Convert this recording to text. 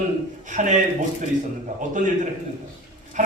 한 해의 모습들이 있었는가? 어떤 일들을 했는가?